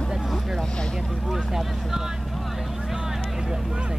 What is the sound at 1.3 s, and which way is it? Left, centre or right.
Speech, centre.